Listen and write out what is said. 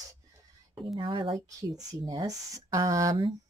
You know, I like cutesiness.